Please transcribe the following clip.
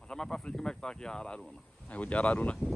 Mas mais pra frente como é que tá aqui a Araruna. A rua de Araruna.